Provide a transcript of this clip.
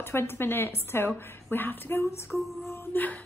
20 minutes till we have to go on school run.